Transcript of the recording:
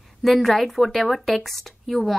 Then write whatever text you want.